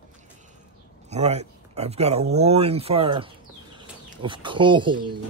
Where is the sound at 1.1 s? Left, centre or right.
Right.